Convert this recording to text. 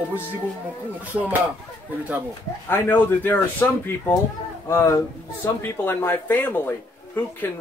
Obuzibu mu kusoma ebitabo. I know that there are some people in my family who can